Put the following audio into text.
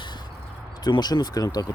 Цю машину, скажімо так,